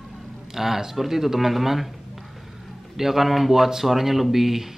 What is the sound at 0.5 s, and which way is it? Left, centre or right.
Speech, centre.